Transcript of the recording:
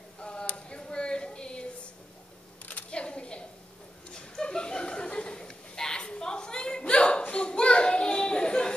Your word is Kevin McHale. Basketball player? No, the word!